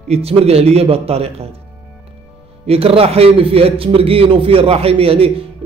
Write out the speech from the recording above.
يتمرقن عليا بهذه الطريقة هذه. ياك الرحيمي فيها التمرقين وفيه الرحيمي يعني.